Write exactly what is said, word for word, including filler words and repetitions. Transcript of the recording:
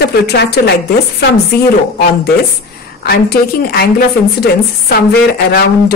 The protractor like this from zero on this. I'm taking angle of incidence somewhere around.